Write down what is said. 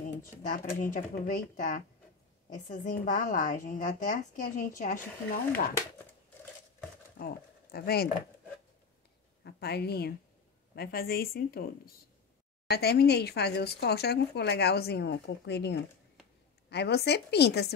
Gente, dá pra gente aproveitar essas embalagens, até as que a gente acha que não dá. Ó, tá vendo? A palhinha. Vai fazer isso em todos. Já terminei de fazer os cortes, olha como ficou legalzinho, ó, o coqueirinho. Aí você pinta, se